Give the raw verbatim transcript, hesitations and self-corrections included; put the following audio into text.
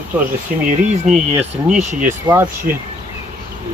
Теж сім'ї різні, є сильніші, є слабші.